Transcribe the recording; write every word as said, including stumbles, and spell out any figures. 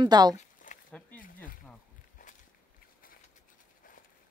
Дал. Да пиздец нахуй.